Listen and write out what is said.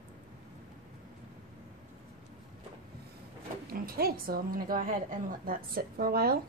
Okay, so I'm going to go ahead and let that sit for a while.